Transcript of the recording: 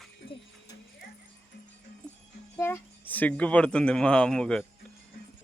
సిగ్గుపడుతుంది మా అమ్మగారు.